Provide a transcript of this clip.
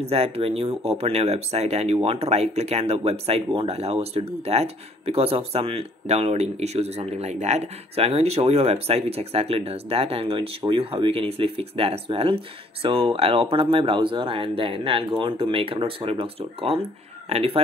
That when you open a website and you want to right click and the website won't allow us to do that because of some downloading issues or something like that. So I'm going to show you a website which exactly does that. I'm going to show you how you can easily fix that as well. So I'll open up my browser and then I'll go on to maker.storyblocks.com, and if I